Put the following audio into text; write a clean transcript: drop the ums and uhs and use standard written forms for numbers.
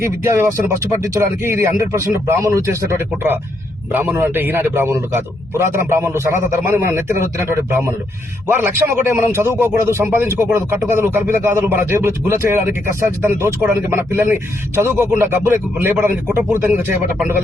విద్యా వ్యవస్థను భ్రష్టు పట్టించడానికి ఇది 100% బ్రాహ్మణులు చేసినటువంటి కుట్ర. బ్రాహ్మణులు అంటే ఈనాటి బ్రాహ్మణులు కాదు, పురాతన బ్రాహ్మణులు, సనాతన ధర్మాన్ని మన నెత్తిన రుద్దినటువంటి బ్రాహ్మణులు. వారి లక్ష్యం ఒకటే, మనం చదువుకోకూడదు, సంపాదించుకోకూడదు, కట్టుకథలు, కల్పిత గాథలు మన జేబులు గుల చేయడానికి, కష్టార్జితాన్ని దోచుకోవడానికి, మన పిల్లల్ని చదువుకోకుండా గబ్బులు లేపడానికి కుట్రపూరితంగా చేయబడ్డ పండుగ.